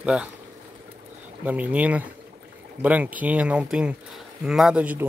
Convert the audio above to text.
Da menina. Branquinha, não tem nada de doença.